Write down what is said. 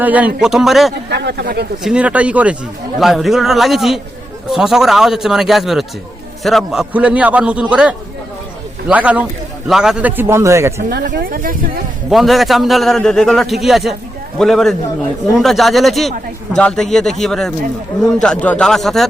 জানি প্রথমবারে সিলিন্ডারটা করেছি, রেগুলেটরটা লাগিয়েছি, শোঁসা করে আওয়াজ হচ্ছে, মানে গ্যাস বেরোচ্ছে। সেটা খুলে নিয়ে আবার নতুন করে লাগালাম, লাগাতে দেখছি বন্ধ হয়ে গেছে, বন্ধ হয়ে গেছে। আমি তাহলে রেগুলেটর ঠিকই আছে বলে এবারে উনুনটা যা জ্বেলেছি, জ্বালতে গিয়ে দেখি এবারে উনুন জ্বালার সাথে সাথে।